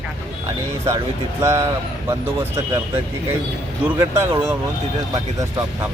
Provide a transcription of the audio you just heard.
आणि साळवी तिथला बंदोबस्त करतात की काही दुर्घटना घडू नये म्हणून तिथे बाकीचा स्टॉप थांबला.